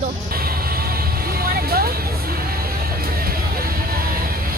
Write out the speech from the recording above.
You wanna go?